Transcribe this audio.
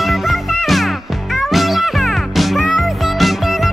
(no speech)